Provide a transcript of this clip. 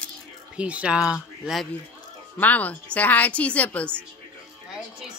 Peace, y'all. Love you. Mama, say hi, Tea Sippers. Hi, Tea.